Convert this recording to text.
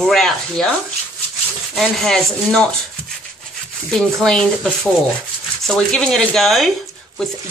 Grout here and has not been cleaned before. So we're giving it a go with